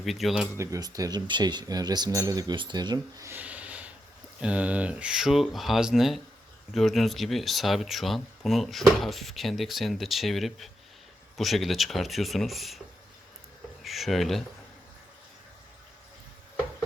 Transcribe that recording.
Videolarda da gösteririm. Resimlerle de gösteririm. Şu hazne gördüğünüz gibi sabit şu an. Bunu şöyle hafif kendi ekseninde çevirip bu şekilde çıkartıyorsunuz. Şöyle.